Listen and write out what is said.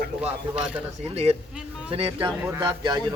ภวะ อภิวาทนสีลิสสะ นิจจัง วุฑฒาปจายิโน